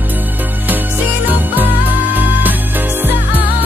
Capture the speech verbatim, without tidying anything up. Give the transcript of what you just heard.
Sino ba sa